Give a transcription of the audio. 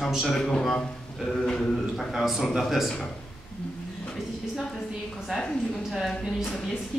Tam szeregowa, taka soldateska. Wichtig ist noch, dass die Kosaken, die unter König Sobieski